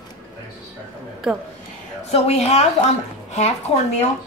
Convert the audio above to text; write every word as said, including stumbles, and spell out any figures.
Go. So we have um, half cornmeal.